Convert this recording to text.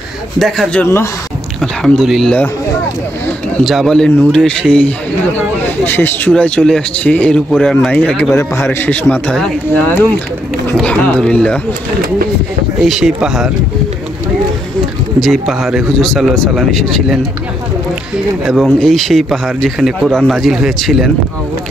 দেখার জন্য। আলহামদুলিল্লাহ, জাবালে নূরের সেই শেষ চূড়ায় চলে আসছি, এর উপরে আর নাই, একেবারে পাহাড়ের শেষ মাথায়। আলহামদুলিল্লাহ, এই সেই পাহাড় যেই পাহাড়ে হুজুর সাল্লাল্লাহু আলাইহি সাল্লাম এসেছিলেন এবং এই সেই পাহাড় যেখানে কোরআন নাজিল হয়েছিলেন।